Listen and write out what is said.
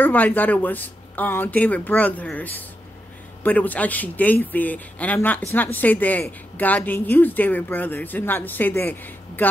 Everybody thought it was David Brothers, but it was actually David. And it's not to say that God didn't use David Brothers. It's not to say that